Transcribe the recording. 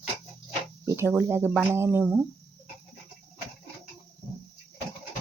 পিঠাগুলি আগে বানিয়ে নেব।